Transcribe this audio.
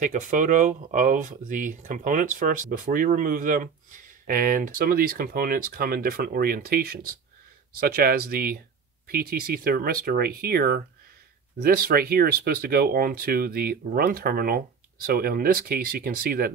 Take a photo of the components first before you remove them, and some of these components come in different orientations, such as the PTC thermistor right here. This right here is supposed to go onto the run terminal. So in this case, you can see that